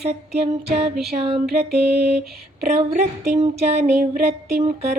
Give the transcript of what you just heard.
ಸತ್ಯಂ ಚ ವಿಷಾಮ್ರತೆ ಪ್ರವೃತ್ತಿಂ ಚ ನಿವೃತ್ತಿಂ.